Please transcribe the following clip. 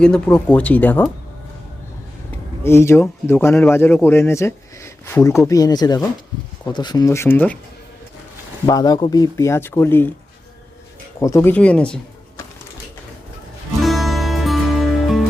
কিন্তু পুরো কচি দেখো। এই যে দোকানের বাজারও করে এনেছে, ফুলকপি এনেছে দেখো কত সুন্দর সুন্দর, বাঁধাকপি, পেঁয়াজ কলি, কত কিছু এনেছে।